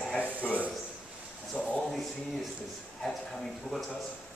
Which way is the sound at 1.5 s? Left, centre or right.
Left.